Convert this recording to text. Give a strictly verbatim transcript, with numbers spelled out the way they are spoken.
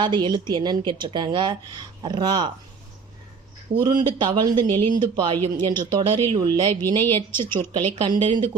எழுத்து என்னன்னு கேட்டிருக்காங்க. ரா. உருண்டு தவழ்ந்து நெளிந்து பாயும் என்ற தொடரில் உள்ள வினையெச்ச சொற்களை கண்டறிந்து.